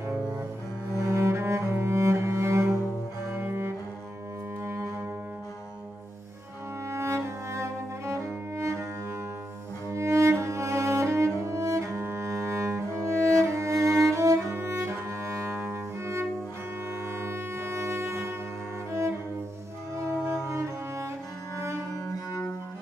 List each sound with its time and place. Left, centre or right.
1.0 s cello: right
6.9 s music: right
9.8 s cello: right
11.4 s music: right
14.5 s music: right
15.6 s cello: right
17.2 s music: right
18.9 s cello: right
20.4 s music: right
21.9 s cello: left